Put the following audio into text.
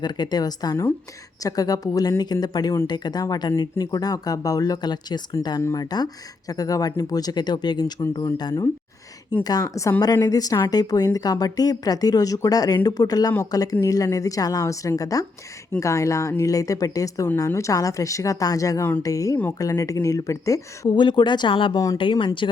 దగ్గరికైతే వస్తాను. చక్కగా పువ్వులన్నీ కింద పడి ఉంటాయి కదా, వాటన్నిటిని కూడా ఒక బౌల్లో కలెక్ట్ చేసుకుంటాను అనమాట. చక్కగా వాటిని పూజకైతే ఉపయోగించుకుంటూ ఉంటాను. ఇంకా సమ్మర్ అనేది స్టార్ట్ అయిపోయింది కాబట్టి ప్రతిరోజు కూడా రెండు పూటలా మొక్కలకి నీళ్ళు అనేది చాలా అవసరం కదా. ఇంకా ఇలా నీళ్ళైతే పెట్టేస్తూ ఉన్నాను. చాలా ఫ్రెష్గా తాజాగా ఉంటాయి మొక్కలన్నిటికీ నీళ్లు పెడితే. పువ్వులు కూడా చాలా బాగుంటాయి మంచిగా.